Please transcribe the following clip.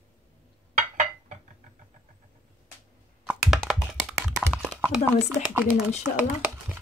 Haddana waa isdhex gelina insha Allah.